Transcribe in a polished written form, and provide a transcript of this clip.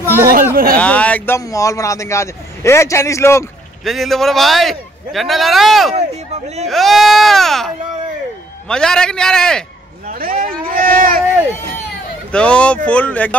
Mall में हाँ, एकदम माहौल बना देंगे आज। ए चाइनीज लोग जल्दी जल्दी बोलो भाई, झंडा ला रहा हो, मजा आ रहा है कि नहीं आ रहा है? तो फुल एकदम।